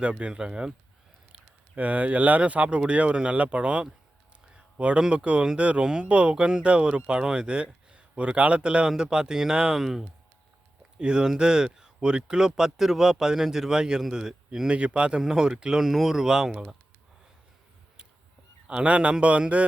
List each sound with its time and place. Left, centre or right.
0.0 s speech: right
1.7 s speech: right; by 16.6 s centre
18.7 s speech: right